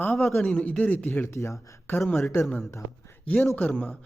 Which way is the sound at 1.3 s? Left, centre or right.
Left.